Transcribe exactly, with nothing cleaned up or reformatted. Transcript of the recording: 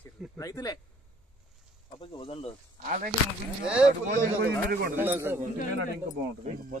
రైతులే. ఆల్రెడీ ఇంకా బాగుంటుంది.